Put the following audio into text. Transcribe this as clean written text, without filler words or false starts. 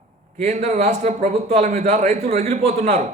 కేంద్ర రాష్ట్ర ప్రభుత్వాల మీద రైతులు రగిలిపోతున్నారు.